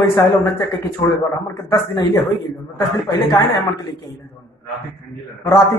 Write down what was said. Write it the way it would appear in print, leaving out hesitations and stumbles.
ऐसा आइलो न चेक के छोड़ के हमन के 10 दिन अइले हो गेल, 10 दिन पहले काहे ना हमन के लेके अइले? रात।